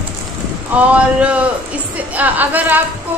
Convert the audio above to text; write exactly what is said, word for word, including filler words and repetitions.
और इससे अगर आपको।